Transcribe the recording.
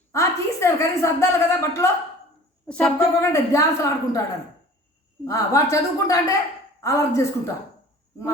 తీస్తారు, కానీ సర్దాలి కదా బట్టలు. సర్దుకోకుండా డ్యాన్సులు ఆడుకుంటాడు. వాడు చదువుకుంటా అంటే అలర్ట్ చేసుకుంటా.